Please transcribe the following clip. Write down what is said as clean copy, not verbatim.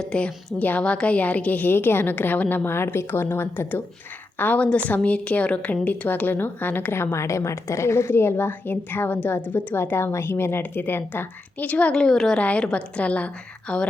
ಯಾವಾಗ ಯಾರಿಗೆ ಹೇಗೆ ಅನುಗ್ರಹವನ್ನು ಮಾಡಬೇಕು ಅನ್ನುವಂಥದ್ದು ಆ ಒಂದು ಸಮಯಕ್ಕೆ ಅವರು ಖಂಡಿತವಾಗ್ಲೂ ಅನುಗ್ರಹ ಮಾಡೇ ಮಾಡ್ತಾರೆ. ಹೇಳಿದ್ರಿ ಅಲ್ವಾ ಎಂಥ ಒಂದು ಅದ್ಭುತವಾದ ಮಹಿಮೆ ನಡೆದಿದೆ ಅಂತ. ನಿಜವಾಗ್ಲೂ ಇವರು ರಾಯರ ಭಕ್ತರಲ್ಲ, ಅವರ.